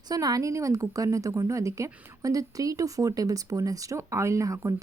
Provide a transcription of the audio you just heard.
So ನಾನಿಲ್ಲಿ ಒಂದು ಕುಕ್ಕರ್ನ ತೊಗೊಂಡು ಅದಕ್ಕೆ ಒಂದು 3 to 4 table ಸ್ಪೂನಷ್ಟು ಆಯಿಲ್ನ ಹಾಕ್ಕೊತಾ.